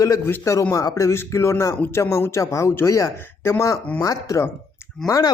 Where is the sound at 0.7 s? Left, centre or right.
Left.